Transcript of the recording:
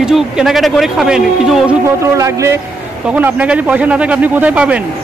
কিছু কেনাকাটা করে খাবেন, কিছু ওষুধপত্র লাগলে তখন আপনার কাছে পয়সা না থাকলে আপনি কোথায় পাবেন?